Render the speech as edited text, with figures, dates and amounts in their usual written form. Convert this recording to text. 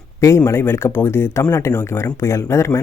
பேய் மழை வெளுக்கப் போகுது. தமிழ்நாட்டை நோக்கி வரும் புயல். வெதர்மேன்.